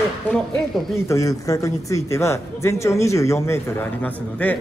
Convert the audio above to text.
この A と B という区画については全長24メートルありますので、